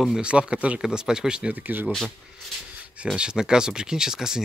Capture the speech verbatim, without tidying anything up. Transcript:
Славка тоже, когда спать хочет, у нее такие же глаза. Сейчас, сейчас на кассу, прикинь, сейчас кассы нет.